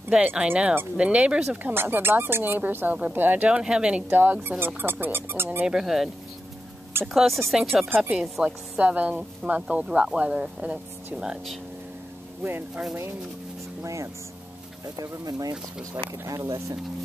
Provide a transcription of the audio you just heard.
That I know. The neighbors have come. I've had lots of neighbors over, but I don't have any dogs that are appropriate in the neighborhood. The closest thing to a puppy is like 7-month-old Rottweiler, and it's too much. When Arlene Lance, a Doberman Lance, was like an adolescent,